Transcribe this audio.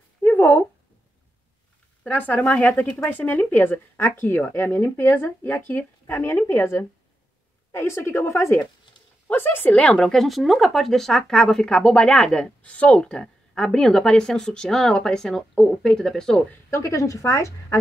E vou traçar uma reta aqui que vai ser minha limpeza. Aqui, ó, é a minha limpeza e aqui é a minha limpeza. É isso aqui que eu vou fazer. Vocês se lembram que a gente nunca pode deixar a cava ficar abobalhada, solta, abrindo, aparecendo sutiã, aparecendo o peito da pessoa? Então, o que que a gente faz?